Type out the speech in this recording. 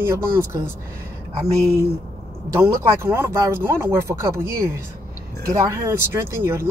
Your lungs, because, I mean, don't look like coronavirus going nowhere for a couple years. Yeah. Get out here and strengthen your